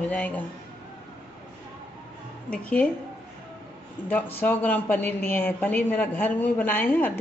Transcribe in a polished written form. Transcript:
हो जाएगा। देखिए 100 ग्राम पनीर लिए हैं। पनीर मेरा घर में बनाए हैं। और।